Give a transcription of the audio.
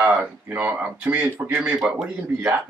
You know, to me, forgive me, but what are you going to be yapping?